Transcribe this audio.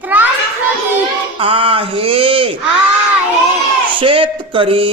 आहे. शेतकरी.